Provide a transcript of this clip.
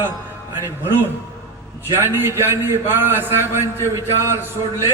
आणि म्हणून ज्यांनी ज्यांनी बाळासाहेबांचे विचार सोडले.